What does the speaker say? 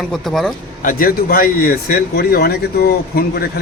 করতে পারো। আর যেহেতু ভাই সেল করি, অনেকে তো ফোন করে খালি।